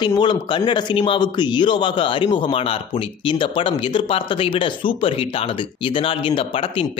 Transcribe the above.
மூலம் கன்னட சினிமாவுக்கு ஹீரோவாக அறிமுகமானார் புனித். இந்த படம் எதிர்பார்த்ததை விட சூப்பர் ஹிட் ஆனது. இதனால் இந்த படத்தின்